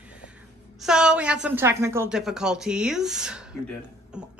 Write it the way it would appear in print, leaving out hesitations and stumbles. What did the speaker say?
So we had some technical difficulties. You did.